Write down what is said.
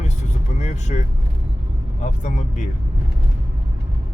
Повністю зупинивши автомобіль.